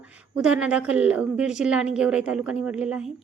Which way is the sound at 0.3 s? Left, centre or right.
Centre.